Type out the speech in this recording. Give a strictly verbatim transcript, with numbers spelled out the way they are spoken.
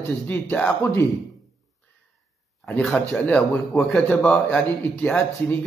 تجديد تعاقده، يعني خرج عليه. وكتب يعني الاتحاد السنغالي.